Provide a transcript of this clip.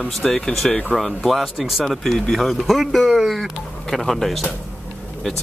Steak and Shake run, blasting centipede behind the Hyundai. What kind of Hyundai is that? It's